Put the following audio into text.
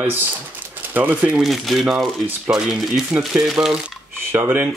Nice. The only thing we need to do now is plug in the Ethernet cable, shove it in.